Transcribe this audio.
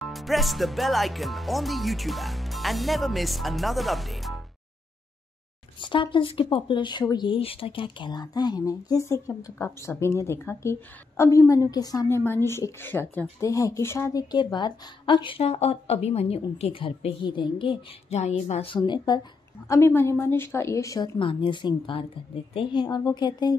Press the bell icon on the YouTube app and never miss another update. Star Plus के popular show ये रिश्ता क्या कहलाता है में, जैसे कि अब तक आप सभी ने देखा कि अभिमन्यु के सामने मनीष एक शर्त रखते हैं कि शादी के बाद अक्षरा और अभिमन्यु उनके घर पे ही रहेंगे। जहाँ ये बात सुनने पर अभिमन्यु मनीष का ये शर्त मानने से इनकार कर देते हैं और वो कहते हैं।